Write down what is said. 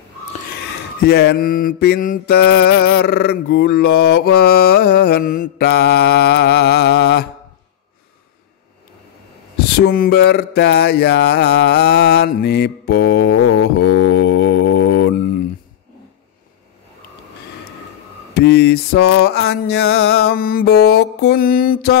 Yen pinter gula wentah sumber dayanipun bisa anyembo kuncara.